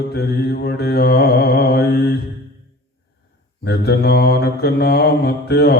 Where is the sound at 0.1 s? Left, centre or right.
Left.